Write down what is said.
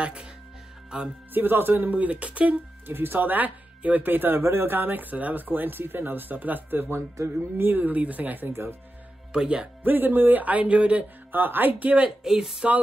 Steve was also in the movie The Kitchen, if you saw that. It was based on a Vertigo comic, so that was cool, and Steve and other stuff, but that's the one, immediately the thing I think of. But yeah, really good movie. I enjoyed it. I give it a solid